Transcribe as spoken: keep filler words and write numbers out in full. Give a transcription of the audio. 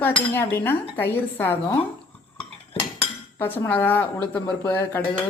பார்த்தீங்க அப்படின்னா தயிர் சாதம், பச்சை மிளகா, உளுத்தம்பருப்பு, கடுகு.